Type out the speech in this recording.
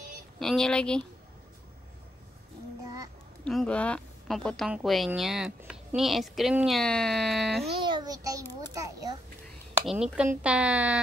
Nyanyi lagi. Enggak. Enggak, mau potong kuenya. Ini es krimnya. Ini lebih tai buta ya. Ini kentang.